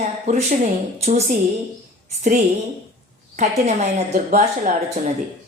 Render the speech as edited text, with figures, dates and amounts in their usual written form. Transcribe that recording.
పురుషుని చూసి స్త్రీ కఠినమైన దుర్భాషలాడుచున్నది.